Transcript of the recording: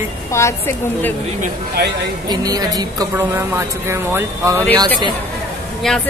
Park से घूमते घूमते इन्हीं अजीब कपड़ों में हम आ चुके हैं मॉल। और हम यहाँ से।